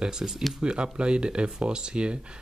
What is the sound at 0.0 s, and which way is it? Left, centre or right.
Speech, centre.